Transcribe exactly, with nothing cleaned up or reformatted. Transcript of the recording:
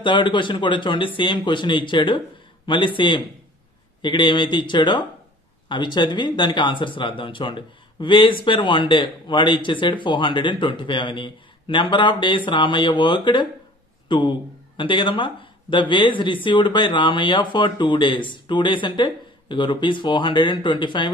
Third question కూడా చూడండి, same question ఇచ్చాడు. మళ్ళీ సేమ్ ఇక్కడ ఏమైతే ఇచ్చాడో అవి చదివి దానికి ఆన్సర్స్ రాద్దాం. చూడండి, wage per one day వాడు ఇచ్చేసాడు four hundred and twenty five అని. Number of days Ramaiah worked two, అంతే కదమ్మా. The wage received by Ramaiah for two days, two days అంటే ఇగో rupees four hundred and twenty five.